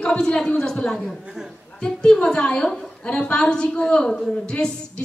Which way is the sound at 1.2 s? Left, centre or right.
Centre.